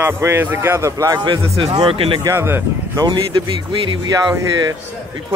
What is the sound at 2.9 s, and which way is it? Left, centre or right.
Speech, right.